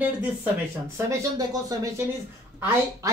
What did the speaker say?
This summation. Summation देखो, summation is I.